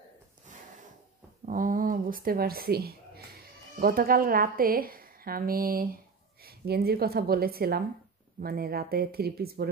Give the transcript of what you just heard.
ও বুঝতে পারছি, গতকাল রাতে আমি গেঞ্জির কথা বলেছিলাম, মানে রাতে থ্রি পিস পরে।